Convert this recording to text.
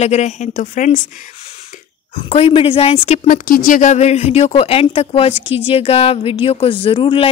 लग रहे हैं। तो फ्रेंड्स, कोई भी डिज़ाइन स्किप मत कीजिएगा, वीडियो को एंड तक वॉच कीजिएगा, वीडियो को ज़रूर लाइक।